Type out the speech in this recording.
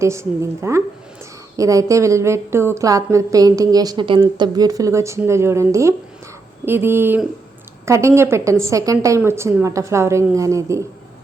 పెట్టేసింది. ఇంకా ఇదైతే వెల్వెట్ క్లాత్ మీద పెయింటింగ్ వేసినట్టు ఎంత బ్యూటిఫుల్గా వచ్చిందో చూడండి. ఇది కటింగే పెట్టాను, సెకండ్ టైం వచ్చిందన్నమాట ఫ్లవరింగ్ అనేది.